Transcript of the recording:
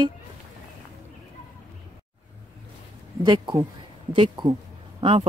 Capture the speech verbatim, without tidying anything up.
Des coups, des coups. Hein.